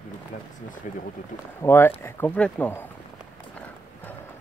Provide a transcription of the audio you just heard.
De l'eau plate, sinon ça fait des rototos. Ouais, complètement.